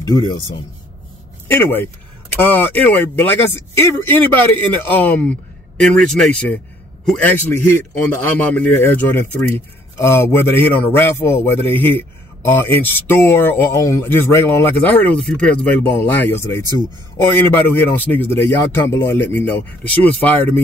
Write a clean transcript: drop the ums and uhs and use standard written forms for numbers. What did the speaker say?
Duty or something. Anyway, but like I said, if anybody in the in Rich Nation who actually hit on the A Ma Maniere Air Jordan 3, whether they hit on a raffle or whether they hit in store or on just regular online, because I heard there was a few pairs available online yesterday too, or anybody who hit on sneakers today, y'all come below and let me know. The shoe is fire to me.